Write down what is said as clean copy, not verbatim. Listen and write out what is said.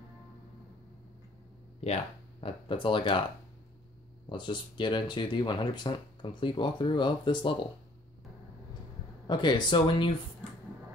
Yeah, that's all I got. Let's just get into the 100% complete walkthrough of this level. Okay, so when you